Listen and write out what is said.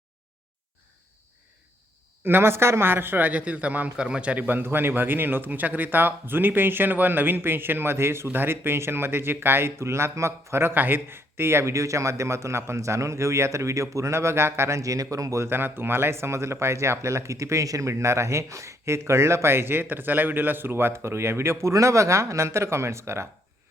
नमस्कार महाराष्ट्र राज्यातील तमाम कर्मचारी बंधू आणि भगिनींनो, तुमच्याकरिता जुनी पेन्शन व नवीन पेन्शनमध्ये, सुधारित पेन्शनमध्ये जे काय तुलनात्मक फरक आहेत ते या व्हिडिओच्या माध्यमातून आपण जाणून घेऊया. तर व्हिडिओ पूर्ण बघा, कारण जेणेकरून बोलताना तुम्हालाही समजलं पाहिजे, आपल्याला किती पेन्शन मिळणार आहे हे कळलं पाहिजे. तर चला, व्हिडिओला सुरुवात करूया. व्हिडिओ पूर्ण बघा, नंतर कमेंट्स करा.